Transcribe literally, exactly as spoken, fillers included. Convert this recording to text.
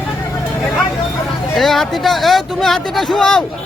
এই হাতিটা, এই তুমি হাতিটা শুয়াও।